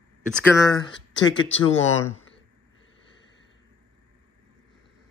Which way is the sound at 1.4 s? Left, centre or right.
Left.